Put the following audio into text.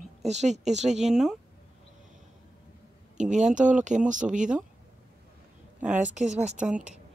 Es relleno. Y miren todo lo que hemos subido. La verdad es que es bastante.